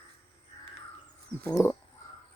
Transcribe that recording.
അപ്പോൾ.